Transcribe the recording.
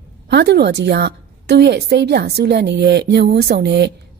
ဖားသူတော်ကြီးကသူ့ရဲ့စိတ်ပြစူးလက်နေတဲ့မျက်ဝန်းစုံနဲ့